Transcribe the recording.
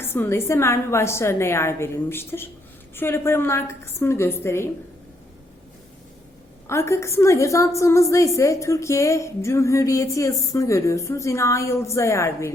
Kısmında ise mermi başlarına yer verilmiştir. Şöyle paramın arka kısmını göstereyim. Arka kısmına göz attığımızda ise Türkiye Cumhuriyeti yazısını görüyorsunuz. Yine Ay Yıldız'a yer verilmiş.